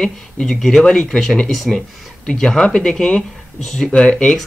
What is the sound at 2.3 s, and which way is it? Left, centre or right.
Speech, centre.